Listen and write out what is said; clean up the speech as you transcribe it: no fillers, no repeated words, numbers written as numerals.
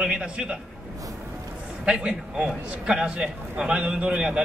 見えたシュートだ。大輔、しっかり走れ。お前の運動量には誰。